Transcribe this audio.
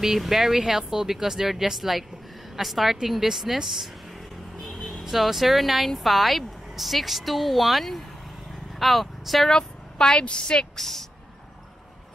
Be very helpful because they're just like a starting business. So 095 621, oh, 056.